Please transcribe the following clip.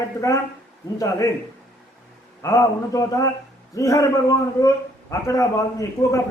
జాగ్రత్తగా ఉంచాలి. అలా ఉన్న చోట శ్రీహరి భగవానుడు అక్కడ వాళ్ళని ఎక్కువగా.